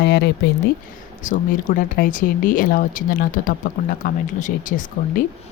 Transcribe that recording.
తయారైపోయింది. సో మీరు కూడా ట్రై చేయండి. ఎలా వచ్చిందో నాతో తప్పకుండా కామెంట్లో షేర్ చేసుకోండి.